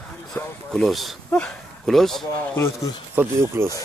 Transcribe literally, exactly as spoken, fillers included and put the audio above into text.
Close. Close. Close, close. خد you close.